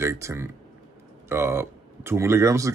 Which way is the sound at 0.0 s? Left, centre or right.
Centre.